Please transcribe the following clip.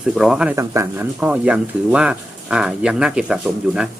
สึกหรออะไรต่างๆ นั้นก็ยังถือว่า ยังน่าเก็บสะสมอยู่นะ